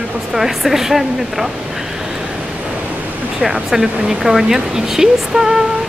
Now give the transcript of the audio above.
Пустое совершенно метро. Вообще абсолютно никого нет и чисто.